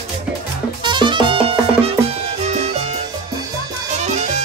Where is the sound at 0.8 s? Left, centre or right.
Centre.